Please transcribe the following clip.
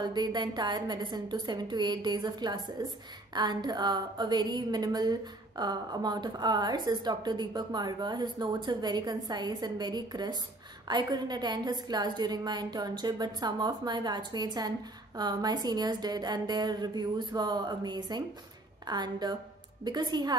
The entire medicine to 7 to 8 days of classes and a very minimal amount of hours is Dr. Deepak Marwah. His notes are very concise and very crisp. I couldn't attend his class during my internship, but some of my batchmates and my seniors did, and their reviews were amazing. And because he